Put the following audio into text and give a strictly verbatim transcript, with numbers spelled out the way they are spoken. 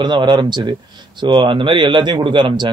தான் வர ஆரம்பிச்சது. ஸோ அந்த மாதிரி எல்லாத்தையும் கொடுக்க ஆரம்பிச்சாங்க.